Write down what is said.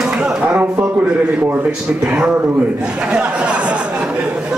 I don't fuck with it anymore. It makes me paranoid.